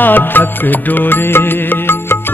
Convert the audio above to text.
हाथक डोरे।